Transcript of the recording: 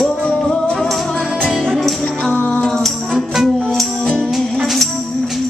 Oh, living on a prayer.